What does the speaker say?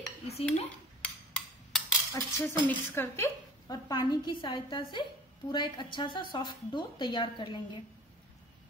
इसी में अच्छे से मिक्स करके और पानी की सहायता से पूरा एक अच्छा सा सॉफ्ट डो तैयार कर लेंगे।